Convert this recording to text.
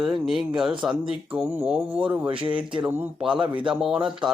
நீங்கள் சந்திக்கும் ஒவ்வொரு விஷயத்திலும் பல விதமான.